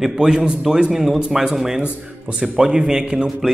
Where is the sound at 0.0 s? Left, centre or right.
Centre.